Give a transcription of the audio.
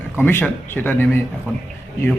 Commission, সেটা নেমে এখন 0.